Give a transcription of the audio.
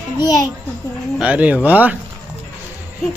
अरे वाह।